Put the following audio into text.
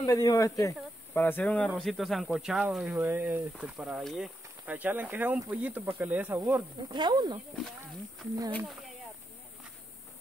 Me dijo para hacer un arrocito sancochado, dijo, para allí, para echarle que sea un pollito para que le dé sabor. ¿Es uno? No.